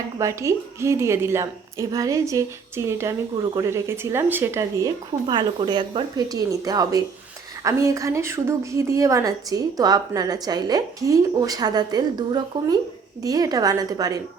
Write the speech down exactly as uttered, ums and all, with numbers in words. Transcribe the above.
এক বাটি ঘি দিয়ে দিলাম। এবারে যে চিনিটা আমি গুঁড়ো করে রেখেছিলাম সেটা দিয়ে খুব ভালো করে একবার ফেটিয়ে নিতে হবে। আমি এখানে শুধু ঘি দিয়ে বানাচ্ছি, তো আপনারা চাইলে ঘি ও সাদা তেল দু রকমই দিয়ে এটা বানাতে পারেন।